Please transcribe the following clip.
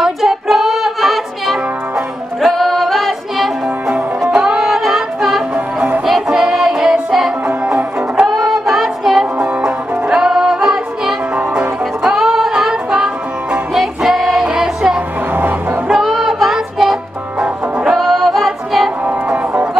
Ojcze, prowadź mnie, wola Twa, niech dzieje się. Prowadź mnie, wola Twa, niech dzieje się. Prowadź mnie, prowadź mnie.